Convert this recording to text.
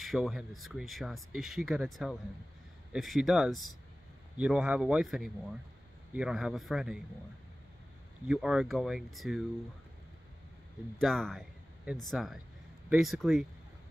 Show him the screenshots? Is she gonna tell him? If she does, you don't have a wife anymore. You don't have a friend anymore. You are going to die inside. Basically,